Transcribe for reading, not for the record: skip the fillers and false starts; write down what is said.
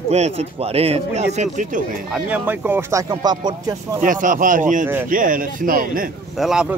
150, 140, 130 eu vendo. A minha mãe, quando eu estava em Campo Porto, tinha essa vazinha de que era, sinal, né? Ela.